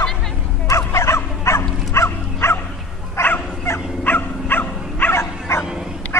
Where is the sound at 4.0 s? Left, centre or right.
Left.